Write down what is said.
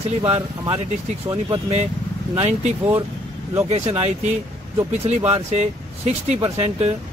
पिछली बार हमारे डिस्ट्रिक्ट सोनीपत में 94 लोकेशन आई थी, जो पिछली बार से 60%